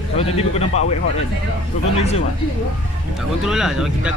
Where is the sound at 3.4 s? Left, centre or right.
Centre.